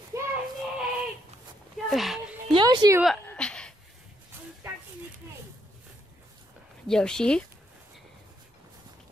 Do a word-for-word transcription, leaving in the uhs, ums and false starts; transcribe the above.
Yoshi, what? I'm stuck in the cage. Yoshi.